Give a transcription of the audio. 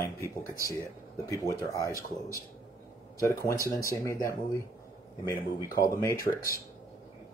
People could see it. The people with their eyes closed. Is that a coincidence they made that movie? They made a movie called The Matrix.